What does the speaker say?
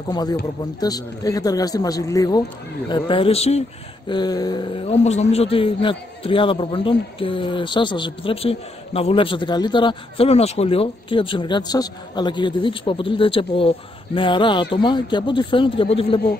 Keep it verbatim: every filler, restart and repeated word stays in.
Ακόμα δύο προπονητές. Ναι, ναι. Έχετε εργαστεί μαζί λίγο, λίγο ε, πέρυσι. Ε, όμως νομίζω ότι μια τριάδα προπονητών και εσάς θα σας επιτρέψει να δουλέψετε καλύτερα. Θέλω ένα σχόλιο και για τους συνεργάτες σας, αλλά και για τη διοίκηση που αποτελείται έτσι από νεαρά άτομα και από ό,τι φαίνεται και από ό,τι βλέπω.